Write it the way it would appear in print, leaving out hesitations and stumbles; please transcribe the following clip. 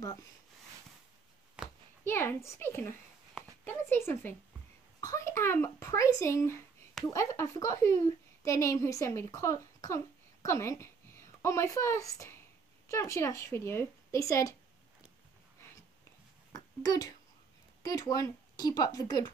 But yeah, and speaking of, gonna say something. I am praising whoever, I forgot who their name who sent me the comment. On my first Geometry Dash video, they said, good one, keep up the good